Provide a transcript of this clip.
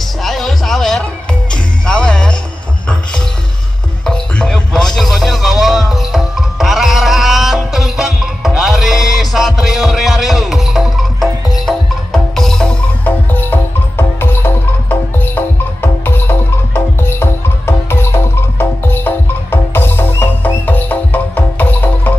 Ayo sawer. Sawer. Ayo bocil-bocil gawa arah-arahan tumpeng dari Satrio Riario.